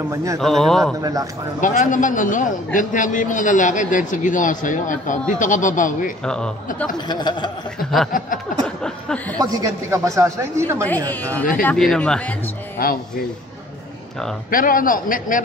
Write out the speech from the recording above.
Naman niya. Talaga lahat ng lalaki. Ano Baka naman ano, gantihan mo yung mga lalaki dahil sa ginawa sa'yo at dito ka babawi. Oo. Mapaghiganti ka ba, Sasha? Hindi naman yata. Hindi naman. Revenge eh. Ah, okay. Oo. Pero ano, meron